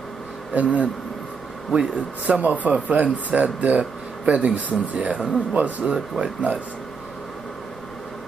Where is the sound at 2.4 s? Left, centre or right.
Right.